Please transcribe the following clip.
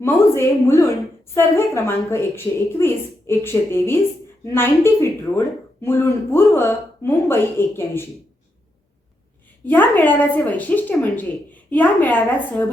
मौजे मुलुंड, सर्व्हे क्रमांक 121, 123, 90 feet road, Mulund पूर्व, मुंबई 81. या मेळाव्याचे वैशिष्ट्य म्हणजे या मेळाव्यात सहभागी.